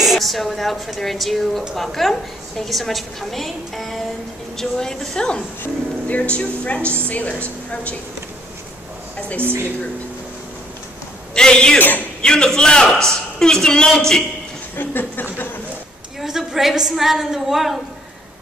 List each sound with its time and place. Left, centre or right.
0.0 s a woman's voice: centre
6.0 s speech: left
9.4 s a woman's voice: right
11.3 s a man's voice: centre
11.8 s a man's voice: left
12.2 s a man's voice: centre
14.8 s speech: left
16.2 s a woman's voice: centre